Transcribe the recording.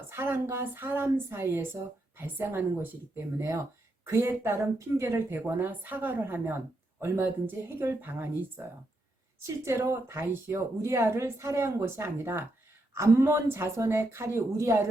사람과 사람 사이에서 발생하는 것이기 때문에요. 그에 따른 핑계를 대거나 사과를 하면 얼마든지 해결 방안이 있어요. 실제로 다윗이요, 우리아를 살해한 것이 아니라 암몬 자손의 칼이 우리아를